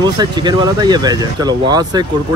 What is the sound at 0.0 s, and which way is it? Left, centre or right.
Speech, centre.